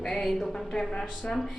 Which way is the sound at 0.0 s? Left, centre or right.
Centre.